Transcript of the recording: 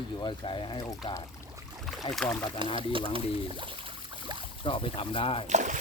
อยู่อาศัยให้โอกาส ให้ความปรารถนาดีหวังดี ก็เอาไปทำได้